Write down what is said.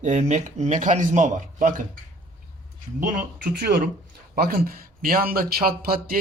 mekanizma var. Bakın. Bunu tutuyorum. Bakın bir anda çat pat diye.